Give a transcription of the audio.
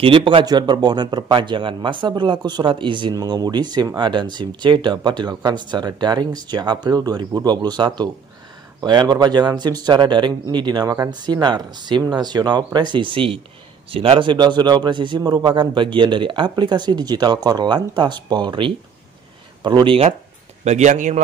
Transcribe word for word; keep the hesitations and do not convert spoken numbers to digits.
Kini pengajuan permohonan perpanjangan masa berlaku surat izin mengemudi SIM A dan SIM C dapat dilakukan secara daring sejak April dua ribu dua puluh satu. Layanan perpanjangan SIM secara daring ini dinamakan Sinar, SIM Nasional Presisi. Sinar SIM Nasional Presisi merupakan bagian dari aplikasi digital Korlantas Polri. Perlu diingat, bagi yang ingin